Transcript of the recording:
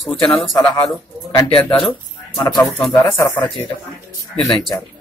సూచనలు, సలహాలు, కంటి అద్దాలు మన ప్రభుత్వం ద్వారా సరఫరా చేయటం నిర్ణయించారు.